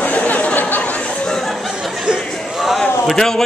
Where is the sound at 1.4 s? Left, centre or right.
Centre.